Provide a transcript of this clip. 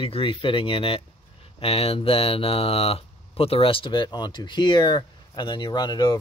Degree fitting in it, and then put the rest of it onto here, and then you run it over.